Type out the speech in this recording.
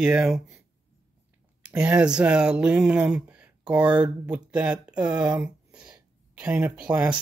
It has an aluminum guard with that kind of